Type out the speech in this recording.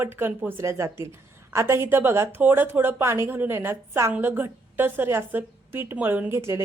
पटकन पोचल्या जातील. आता इथं बघा, थोडं थोडं पाणी घालून आहे ना चांगलं घट्टसर असं पीठ मळून घेतलेलं.